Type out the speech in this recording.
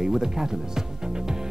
With a catalyst.